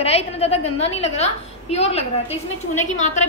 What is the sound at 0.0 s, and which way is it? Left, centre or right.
A woman's voice, left.